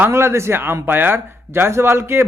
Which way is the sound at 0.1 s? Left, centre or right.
Right.